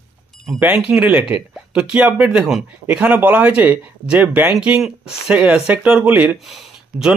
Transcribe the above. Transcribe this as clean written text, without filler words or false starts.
Banking related. তো কী update দেখুন, এখানে বলা হয়েছে যে ব্যাংকিং সেক্টরগুলির জন্য।